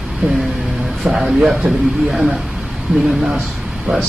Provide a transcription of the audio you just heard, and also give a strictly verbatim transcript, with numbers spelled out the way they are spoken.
فعاليات تدريبية. أنا من الناس.